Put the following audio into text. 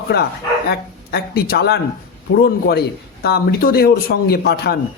একটি চালান পূরণ করে তা মৃতদেহর সঙ্গে পাঠান।